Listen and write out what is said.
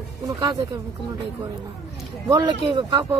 কোনো কাজে কামে কোনোটাই করে না। বললে কি হবে, পাপা।